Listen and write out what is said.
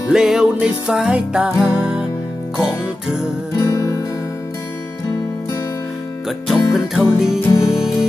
เลวในสายตา ของเธอ ก็จบกันเท่านี้